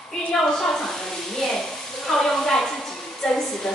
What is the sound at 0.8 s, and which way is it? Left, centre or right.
A woman's voice, centre.